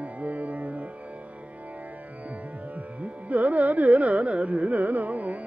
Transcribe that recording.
(no speech)